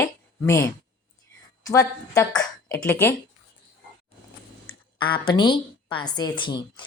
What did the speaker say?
મેં, ત્વત્તઃ એટલે કે આપની પાસેથી.